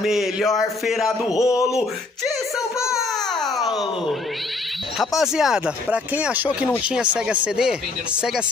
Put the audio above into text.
Melhor feira do rolo de São Paulo! Rapaziada, pra quem achou que não tinha Sega CD, Sega.